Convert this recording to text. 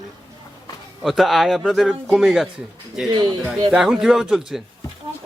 অর্থাৎ আয় আপনাদের কমে গেছে। তা এখন কিভাবে চলছে?